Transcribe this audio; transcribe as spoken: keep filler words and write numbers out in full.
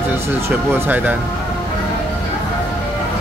这是全部的菜单。